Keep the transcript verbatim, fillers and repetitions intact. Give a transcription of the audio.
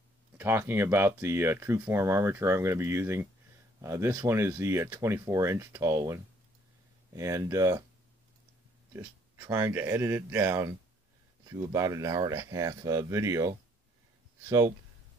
Talking about the uh, Trueform armature I'm gonna be using, uh, this one is the uh, twenty-four inch tall one, and uh, just trying to edit it down to about an hour and a half uh, video. So.